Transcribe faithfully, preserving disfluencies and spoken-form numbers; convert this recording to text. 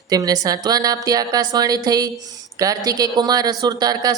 તેમને સાંત્વના આપતી આકાશવાણી થઈ. કાર્તિકેય કુમાર અસુર તારકા.